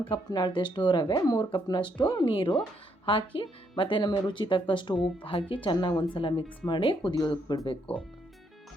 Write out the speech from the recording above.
ಕಪ್ನಳತೆಷ್ಟು ರವೆ, 3 ಕಪ್ನಷ್ಟು ನೀರು ಹಾಕಿ ಮತ್ತು ನಮಗೆ ರುಚಿ ತಕ್ಕಷ್ಟು ಉಪ್ಪು ಹಾಕಿ ಚೆನ್ನಾಗಿ ಒಂದು ಸಲ ಮಿಕ್ಸ್ ಮಾಡಿ ಕುದಿಯೋದಕ್ಕೆ ಬಿಡಬೇಕು.